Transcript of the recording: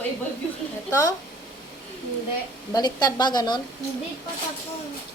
Ito? Hindi. Baliktad ba ganon? Hindi pa tapos.